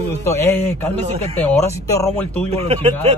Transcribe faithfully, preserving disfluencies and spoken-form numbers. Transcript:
Estoy, eh, cálmese que te, ahora sí te robo el tuyo, la chingada.